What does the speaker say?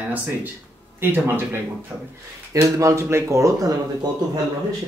-8, এইটা মাল্টিপ্লাই করতে হবে। এটা যদি মাল্টিপ্লাই করো তাহলে আমাদের কত ভ্যালু হবে?